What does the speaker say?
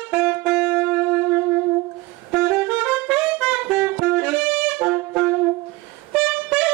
(no speech)